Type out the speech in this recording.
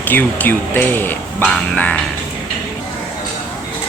กิวกิวเต้ บางนา